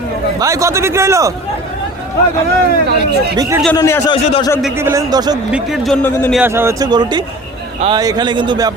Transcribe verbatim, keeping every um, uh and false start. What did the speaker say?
ভাই, কত বিক্রি হলো? বিক্রির জন্য নিয়ে আসা হয়েছে। দর্শক দেখতে পেলেন, দর্শক, বিক্রির জন্য কিন্তু নিয়ে আসা হয়েছে গরুটি। আহ, এখানে কিন্তু।